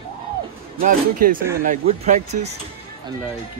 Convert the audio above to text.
No, it's okay, 7. Like, good practice and like.